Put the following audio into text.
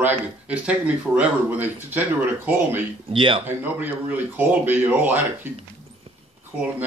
It's taken me forever when they said they were going to call me. Yeah. And nobody ever really called me at all. I had to keep calling.